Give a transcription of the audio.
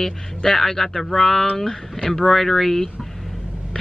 That I got the wrong embroidery.